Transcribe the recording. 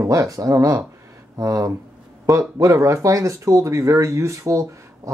Less, I don't know. But whatever, I find this tool to be very useful.